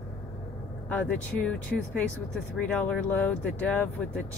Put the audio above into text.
The two toothpaste with the $3 load, the Dove with the